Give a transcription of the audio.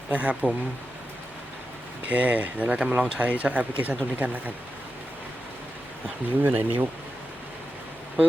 นะครับผม โอเค เดี๋ยวเราจะมาลองใช้เจ้าแอปพลิเคชันตัวนี้กันนะครับ อ่ะนิ้วอยู่ไหนนิ้ว ปึ๊บ